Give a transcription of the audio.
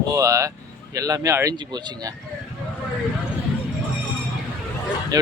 போக எல்லாமே அழிஞ்சு போச்சுங்க.